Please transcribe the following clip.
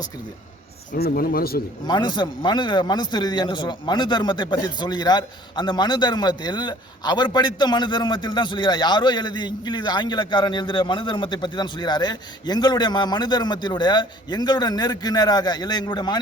மனுஸ்மிருதி என்று மனு தர்மத்தை பற்றி சொல்கிறார். அந்த மனு தர்மத்தில் அவர் படித்த மனு தர்மத்தில் தான் சொல்கிறார். யாரோ எழுதி இங்கிலீஷ் ஆங்கிலக்காரன் எழுதுகிற மனு தர்மத்தை பற்றி தான் சொல்கிறாரு. எங்களுடைய மனு தர்மத்தினுடைய எங்களுடைய நேருக்கு நேராக இல்லை எங்களுடைய.